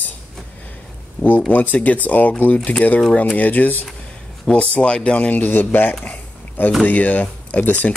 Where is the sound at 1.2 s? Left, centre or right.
Left.